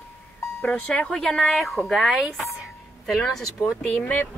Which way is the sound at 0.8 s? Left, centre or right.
Centre.